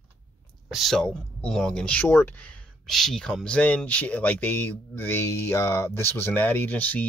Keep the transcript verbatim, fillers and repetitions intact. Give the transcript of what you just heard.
So, long and short, she comes in, she like they, they, uh, this was an ad agency.